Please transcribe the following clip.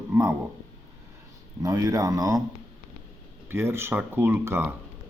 Mało. No i rano pierwsza kulka.